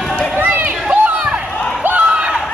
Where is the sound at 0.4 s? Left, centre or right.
Right.